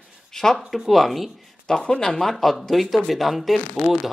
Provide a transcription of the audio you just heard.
সবটুকু আমি, তখন আমার অদ্বৈত বেদান্তের বোধ।